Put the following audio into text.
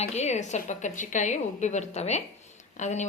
ಹಾಗೆ ಸ್ವಲ್ಪ ಕರ್ಜಿಕಾಯಿ ಉಬ್ಬಿ ಬರ್ತವೆ. ಅದು ನೀವು.